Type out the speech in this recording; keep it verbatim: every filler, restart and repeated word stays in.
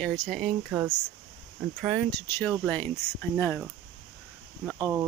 Irritating because I'm prone to chilblains. I know. I'm old.